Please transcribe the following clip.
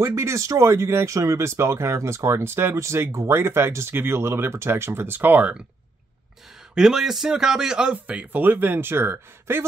Would be destroyed, you can actually remove a spell counter from this card instead, which is a great effect just to give you a little bit of protection for this card. We then play a single copy of Fateful Adventure. Fateful